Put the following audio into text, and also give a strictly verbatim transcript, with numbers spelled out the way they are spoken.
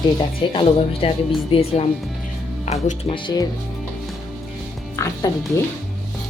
Date আছে। কালো গাভিটাকে বীজ দিয়েছিলাম আগস্ট মাসের আট তারিখে।